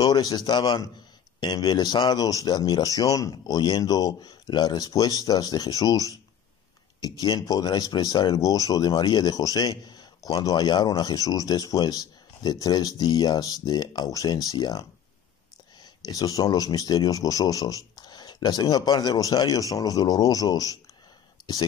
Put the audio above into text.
Estaban embelesados de admiración oyendo las respuestas de Jesús. ¿Y quién podrá expresar el gozo de María y de José cuando hallaron a Jesús después de 3 días de ausencia? Estos son los misterios gozosos. La segunda parte del rosario son los dolorosos.